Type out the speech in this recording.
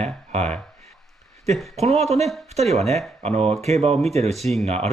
はい。で、この後ね、2人はね、競馬を見てるシーンがある。